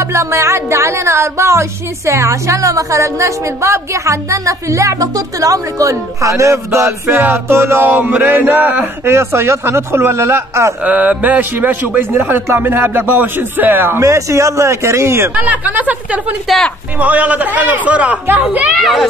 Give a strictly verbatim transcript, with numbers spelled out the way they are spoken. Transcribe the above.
قبل ما يعدي علينا أربعة وعشرين ساعة، عشان لو ما خرجناش من البابجي هنضلنا في اللعبة طول العمر كله. هنفضل فيها طول عمرنا. إيه يا صياد، هندخل ولا لا؟ آه ماشي ماشي، وبإذن الله هنطلع منها قبل أربعة وعشرين ساعة. ماشي يلا يا كريم. يلا يا قناة، هات التليفون بتاعك. كريم اهو، يلا دخلنا بسرعة. جاهزين؟ يلا.